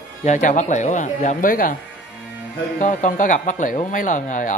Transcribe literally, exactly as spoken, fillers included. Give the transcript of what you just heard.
Dạ chào bác Liễu à. Dạ không biết à. Có con có gặp bác Liễu mấy lần rồi.